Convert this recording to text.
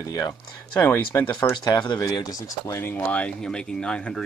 Video. So anyway, he spent the first half of the video just explaining why, making 900